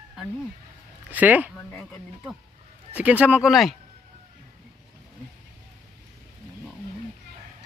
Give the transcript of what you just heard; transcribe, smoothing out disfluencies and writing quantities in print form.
Ano? Si? Man ka dito. Si kinsa man ko, nay?